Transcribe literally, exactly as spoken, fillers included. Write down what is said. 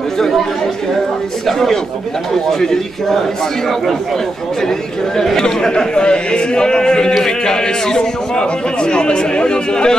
Frédéric Silon.